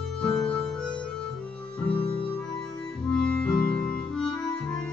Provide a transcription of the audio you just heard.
(no speech)